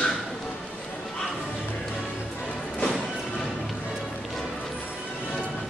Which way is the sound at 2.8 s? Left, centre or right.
Centre.